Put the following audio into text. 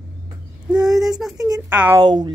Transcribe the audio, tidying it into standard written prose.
No, there's nothing in... Oh,